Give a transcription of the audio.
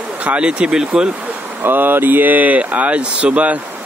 खाली थी बिल्कुल। और ये आज सुबह।